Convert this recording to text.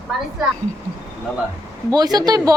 বইছ তুই।